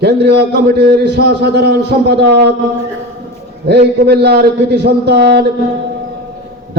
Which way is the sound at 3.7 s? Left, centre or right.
Right.